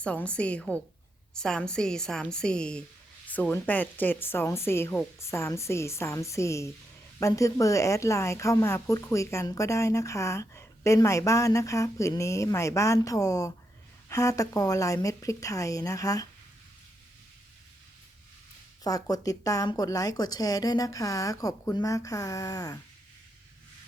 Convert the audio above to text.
246 3434 087 246 3434 บันทึกเบอร์ add ไลน์เข้ามาพูดคุยกันก็ได้นะคะ เป็นไหมบ้านนะคะ ผืนนี้ไหมบ้านทอ5ตะกอลายเม็ดพริกไทยนะคะ ฝากกดติดตามกดไลค์กดแชร์ด้วยนะคะ ขอบคุณมากค่ะ